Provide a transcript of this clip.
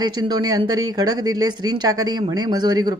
चिंतोणी अंतरी खडक दिले स्त्रींच्या करी म्हणे मजवरी कृपा.